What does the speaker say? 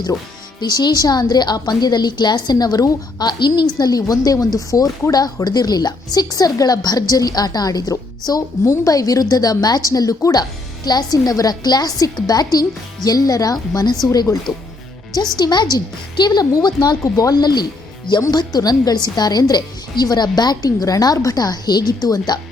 ವಿಶೇಷ ಅಂದ್ರೆ ಆ ಪಂದ್ಯದಲ್ಲಿ ಕ್ಲಾಸೆನ್ ಅವರು ಆ ಇನ್ನಿಂಗ್ಸ್ನಲ್ಲಿ ಒಂದೇ ಒಂದು ಫೋರ್ ಕೂಡ ಹೊಡೆದಿರಲಿಲ್ಲ. ಸಿಕ್ಸರ್ಗಳ ಭರ್ಜರಿ ಆಟ ಆಡಿದ್ರು. ಸೊ ಮುಂಬೈ ವಿರುದ್ಧದ ಮ್ಯಾಚ್ನಲ್ಲೂ ಕೂಡ ಕ್ಲಾಸೆನ್ ಅವರ ಕ್ಲಾಸಿಕ್ ಬ್ಯಾಟಿಂಗ್ ಎಲ್ಲರ ಮನಸೂರೆಗೊಳ್ತು. ಜಸ್ಟ್ ಇಮ್ಯಾಜಿನ್, ಕೇವಲ 34 ಬಾಲ್ನಲ್ಲಿ 80 ರನ್ ಗಳಿಸಿದ್ದಾರೆ ಅಂದ್ರೆ ಇವರ ಬ್ಯಾಟಿಂಗ್ ರಣಾರ್ಭಟ ಹೇಗಿತ್ತು ಅಂತ.